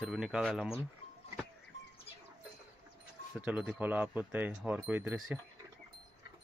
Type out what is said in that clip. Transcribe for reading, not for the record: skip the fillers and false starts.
भी निकाला मुन। तो चलो दिखौला आपको ते और कोई दृश्य।